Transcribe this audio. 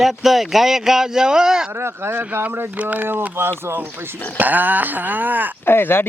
તો ગાયે ગાવ જાવ. અરે કયા ગામડે ગયો એવો પાછો આવું પછી. હા હા. એ.